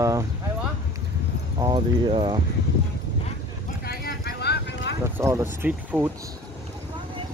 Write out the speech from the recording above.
That's all the street foods.